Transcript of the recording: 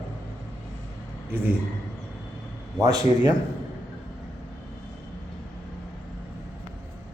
ఇది wash area.